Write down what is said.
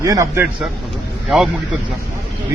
ಏನ್ update sir? ಯಾವಾಗ ಮುಗೀತದೆ sir?